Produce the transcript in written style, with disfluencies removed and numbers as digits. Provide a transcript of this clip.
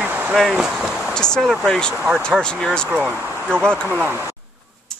Playing to celebrate our 30 years growing. You're welcome along.